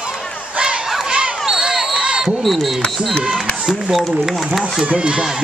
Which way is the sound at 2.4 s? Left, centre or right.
Centre.